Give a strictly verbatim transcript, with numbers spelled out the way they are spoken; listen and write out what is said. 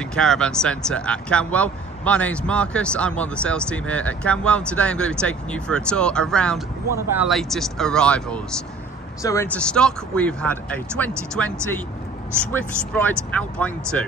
Caravan Centre at Camwell. My name's Marcus, I'm one of the sales team here at Camwell, and today I'm going to be taking you for a tour around one of our latest arrivals. So we're into stock, we've had a twenty twenty Swift Sprite Alpine two.